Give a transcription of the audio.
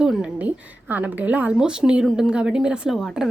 ఉండండి. ఆనపకాయలో ఆల్మోస్ట్ నీరు ఉంటుంది కాబట్టి మీరు అసలు వాటర్.